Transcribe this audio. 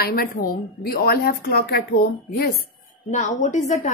Time at home. We all have clock at home. Yes. Now what is the time?